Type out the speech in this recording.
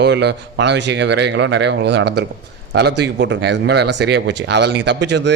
இல்லை பண விஷயங்கள் விரயங்களோ நிறைய உங்களுக்கு வந்து நடந்திருக்கும். அதெல்லாம் தூக்கி போட்டுருங்க. இதுக்கு மேலே எல்லாம் சரியாக போச்சு. அதில் நீங்கள் தப்பிச்சு வந்து.